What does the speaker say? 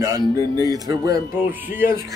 Underneath her wimple she has